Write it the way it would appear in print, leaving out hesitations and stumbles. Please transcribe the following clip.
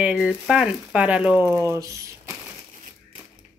El pan para los.